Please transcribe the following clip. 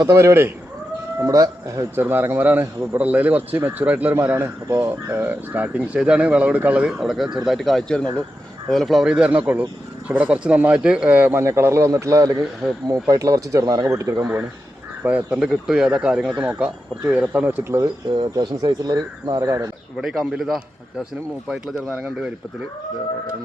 ഇന്നത്തെ പരിപാടി നമ്മുടെ ചെറുനാരങ്ങ മരമാണ്. അപ്പോൾ ഇവിടെ ഉള്ളതിൽ കുറച്ച് മെച്ചൂർ ആയിട്ടുള്ളൊരു മരമാണ്. അപ്പോൾ സ്റ്റാർട്ടിങ് സ്റ്റേജാണ് വിളവെടുക്കാനുള്ളത്. അവിടെയൊക്കെ ചെറുതായിട്ട് കായ്ച്ചു വരുന്നുള്ളൂ, അതുപോലെ ഫ്ലവർ ചെയ്ത് വരണൊക്കെ ഉള്ളൂ. പക്ഷെ ഇവിടെ കുറച്ച് നന്നായിട്ട് മഞ്ഞ കളറിൽ വന്നിട്ടുള്ള അല്ലെങ്കിൽ മൂപ്പായിട്ടുള്ള കുറച്ച് ചെറുനാരങ്ങ പൊട്ടിച്ചെടുക്കാൻ പോവാണ്. അപ്പോൾ എത്രണ്ട് കിട്ടും, ഏതാ കാര്യങ്ങളൊക്കെ നോക്കാം. കുറച്ച് ഉയരത്താണ് വെച്ചിട്ടുള്ളത്. അത്യാവശ്യം സൈസുള്ളൊരു നാരകമാണ്. ഇവിടെ ഈ കമ്പിലിതാ അത്യാവശ്യം മൂപ്പായിട്ടുള്ള ചെറുനാരങ്ങ ഉണ്ട് വലിപ്പത്തിൽ.